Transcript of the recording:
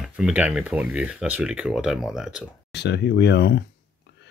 From a gaming point of view, that's really cool. I don't mind that at all. So here we are.